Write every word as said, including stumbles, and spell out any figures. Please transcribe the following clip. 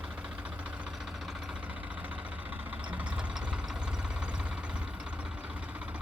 (no speech)